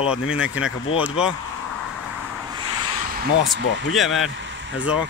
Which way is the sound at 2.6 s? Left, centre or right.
Centre.